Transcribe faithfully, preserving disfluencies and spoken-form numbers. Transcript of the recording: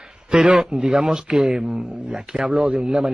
Pero digamos que, y aquí hablo de una manera